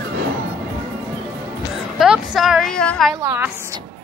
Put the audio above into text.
Oops, sorry, I lost.